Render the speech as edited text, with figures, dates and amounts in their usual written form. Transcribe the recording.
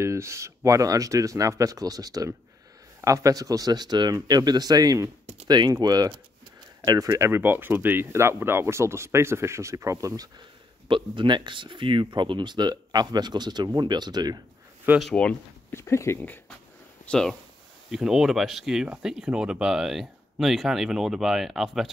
Is why don't I just do this in alphabetical system? Alphabetical system, it'll be the same thing where every box will be, that would solve the space efficiency problems, but the next few problems that alphabetical system wouldn't be able to do. First one is picking. So you can order by SKU. I think you can order by, no, you can't even order by alphabetical.